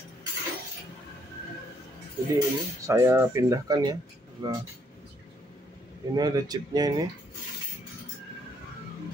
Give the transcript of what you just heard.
Jadi ini saya pindahkan ya. Nah, ini ada chipnya ini.